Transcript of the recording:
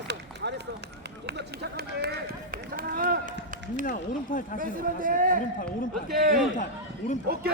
잘했어. 좀 더 침착하게. 괜찮아. 유민아, 오른팔 다시 넣어, 뺏으면 다시. 돼. 오른팔, 오른팔, 오케이. 오른팔, 오른팔. 오케이.